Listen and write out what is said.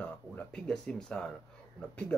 Unapiga simu sana, unapiga.